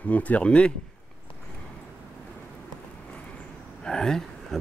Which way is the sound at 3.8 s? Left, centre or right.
Centre.